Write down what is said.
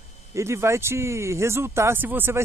Ele vai te resultar se você vai